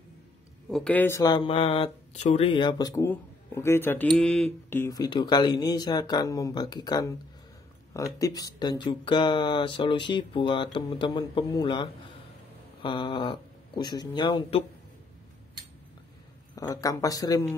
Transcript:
Oke, selamat sore ya bosku. Oke, jadi di video kali ini saya akan membagikan tips dan juga solusi buat teman-teman pemula, khususnya untuk kampas rem.